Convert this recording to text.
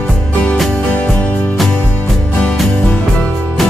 (no speech)